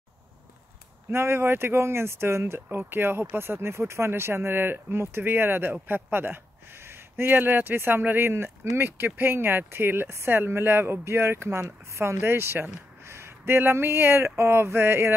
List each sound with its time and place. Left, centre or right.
1.1 s speech: right